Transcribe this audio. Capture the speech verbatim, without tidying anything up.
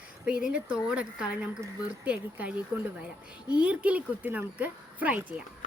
അപ്പോൾ ഇതിന്റെ തോടൊക്കെ കളഞ്ഞ് നമുക്ക് വൃത്തിയാക്കി കഴുകിക്കൊണ്ട് വരാം. ഈർക്കിലി കുത്തി നമുക്ക് ഫ്രൈ ചെയ്യാം.